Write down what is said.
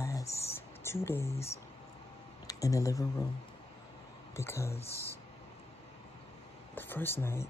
Last 2 days in the living room because the first night.